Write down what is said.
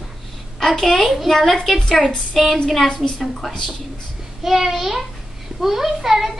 Okay, now let's get started. Sam's gonna ask me some questions. Harry, when we started